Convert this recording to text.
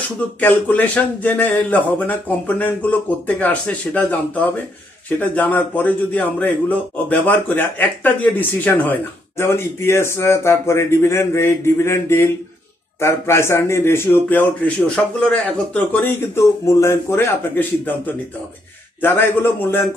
শুধু ক্যালকুলেশন জেনে এলে হবে না, কম্পোনেন্টগুলো কোত্থেকে আসছে সেটা জানতে হবে। সেটা জানার পরে যদি আমরা এগুলো ব্যবহার করি, আর একটা দিয়ে ডিসিশন হয় না, যেমন ইপিএস, তারপরে dividend rate, dividend yield, তার price earning ratio, pay out ratio, সবগুলোর একত্র করেই কিন্তু মূল্যায়ন করে আপনাকে সিদ্ধান্ত নিতে হবে। যারা এগুলো মূল্যায়ন